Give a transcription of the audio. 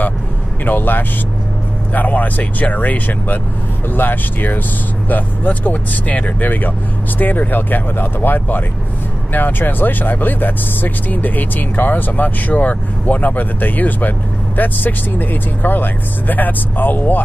You know, last, I don't want to say generation, but last year's, let's go with standard. There we go. Standard Hellcat without the Widebody. Now, in translation, I believe that's 16 to 18 cars. I'm not sure what number that they use, but that's 16 to 18 car lengths. That's a lot.